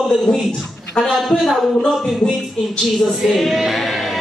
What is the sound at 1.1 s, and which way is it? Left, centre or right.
Speech, centre.